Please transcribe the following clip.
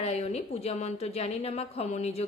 নারায়ণী পূজা মন্ত্র জানি না মা ক্ষমনিজ।